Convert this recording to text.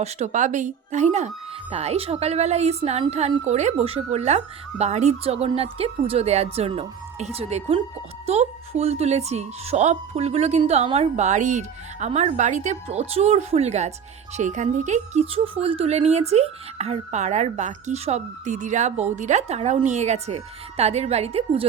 কষ্ট পাবেই, তাই না? তাই সকালবেলা এই স্নান টান করে বসে পড়লাম বাড়ির জগন্নাথকে পুজো দেওয়ার জন্য। এই যে দেখুন কত ফুল তুলেছি, সব ফুলগুলো কিন্তু আমার বাড়ির। আমার বাড়িতে প্রচুর ফুল গাছ, সেইখান থেকেই কিছু ফুল তুলে নিয়েছি। আর পাড়ার বাকি সব দিদিরা বৌদিরা তারাও নিয়ে গেছে তাদের বাড়িতে পুজো।